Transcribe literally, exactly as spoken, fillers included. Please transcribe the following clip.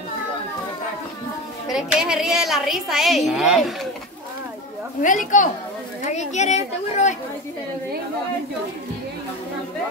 Pero es que ella se ríe de la risa, eh. Ah. Angélico, ¿a qué quiere este burro?